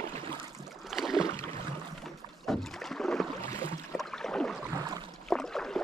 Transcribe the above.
(no speech)